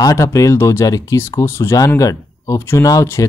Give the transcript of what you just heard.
8 अप्रैल 2021 को सुजानगढ़ उपचुनाव